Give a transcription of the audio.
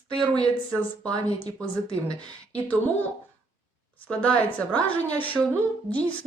Стирується з пам'яті позитивне. І тому складається враження, що, ну, дійсно.